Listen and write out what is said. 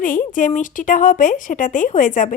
যে মিষ্টিটা হবে সেটাতেই হয়ে যাবে।